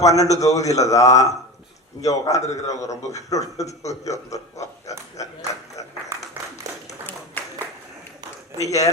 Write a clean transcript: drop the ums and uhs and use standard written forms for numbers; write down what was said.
12 தொகுதியில் தான் இங்கே உட்காந்துருக்கிறவங்க ரொம்ப பேரோட தொகுதி வந்துருவாங்க. நீங்கள்.